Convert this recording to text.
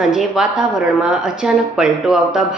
સાંજે વાતાવરણમાં અચાનક પલટો આવતા.